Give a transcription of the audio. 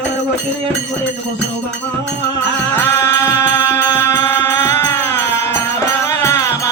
కొట్టిన ఏడుచుకుంటే ఎందుకు వస్తున్నావు బామా?